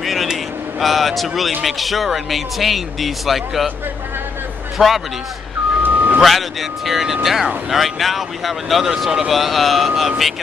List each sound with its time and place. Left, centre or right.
0.0 s vehicle: centre
1.6 s speech: centre
4.7 s speech: centre
5.8 s vehicle: right
6.9 s speech: centre